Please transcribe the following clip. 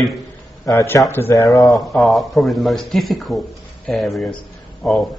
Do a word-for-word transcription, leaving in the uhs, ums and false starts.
Uh, chapters there are, are probably the most difficult areas of